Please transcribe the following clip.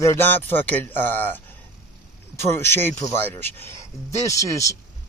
They're not fucking shade providers. This is.